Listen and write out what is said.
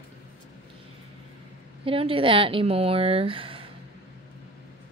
They don't do that anymore.